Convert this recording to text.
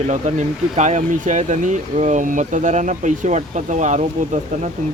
केला होता. नेमकी काय अमिष आहेत आणि मतदारांना पैसे वाटपाचा आरोप होत असताना.